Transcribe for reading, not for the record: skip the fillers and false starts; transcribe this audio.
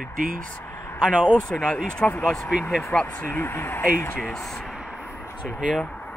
D's. And I also know that these traffic lights have been here for absolutely ages. So here.